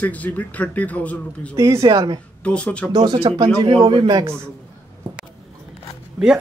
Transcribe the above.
6 GB 30,000 rupees. 30,000 में। 256 256 GB, वो भी मैक्स। भैया।